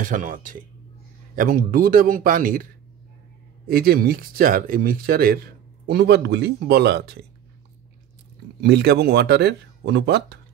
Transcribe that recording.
মেশানো আছে এবং দুধ এবং পানির এই যে মিক্সচার, এই মিক্সচারের অনুপাতগুলি বলা আছে। মিল্ক এবং ওয়াটারের অনুপাত।